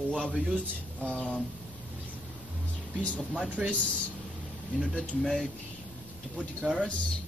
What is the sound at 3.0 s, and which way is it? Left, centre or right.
Speech, left.